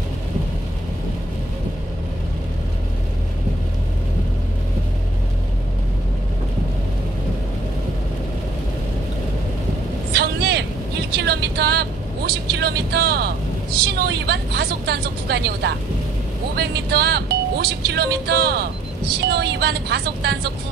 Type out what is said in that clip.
성림 1km 앞 50km 신호위반 과속단속 구간이오다. 500m 앞 50km 신호위반 과속단속.